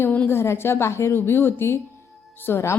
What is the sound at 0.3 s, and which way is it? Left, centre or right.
A woman's voice, left.